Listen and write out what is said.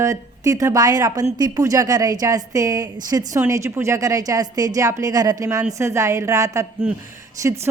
तिथं बाहेर आपण ती पूजा करायची असते, शीतसोन्याची पूजा करायची असते. जे आपले घरातले माणसं जाईल राहतात. शीत.